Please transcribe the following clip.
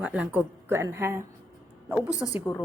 Wa lang ko kuan ha. Naubos na siguro.